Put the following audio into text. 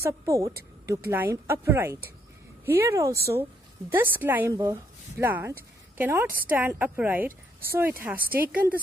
Support to climb upright. Here also, this climber plant cannot stand upright, so it has taken the